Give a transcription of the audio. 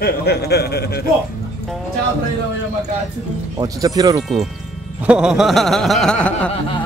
Tsaka pre naman yung Makati. 어, 진짜 pirarucu.